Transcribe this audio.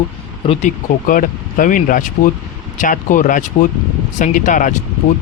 Hrithik Khokad, Pravin Rajput, चांदकोर Rajput, Sangeeta Rajput.